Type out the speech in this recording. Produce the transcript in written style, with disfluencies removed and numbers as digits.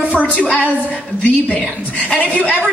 Referred to as the band. And if you ever